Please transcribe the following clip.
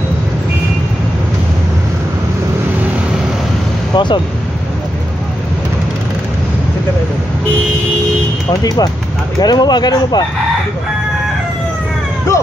Kosog. Konti pa. Ganun mo pa, ganun mo pa. Go!